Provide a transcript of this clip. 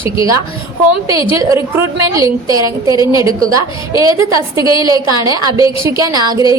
Home പേജിൽ recruitment link തിരഞ്ഞെടുക്കുക. ഏത് തസ്തികയിലേക്കാണ് അപേക്ഷിക്കാൻ ആഗ്രഹിക്കുന്നത്?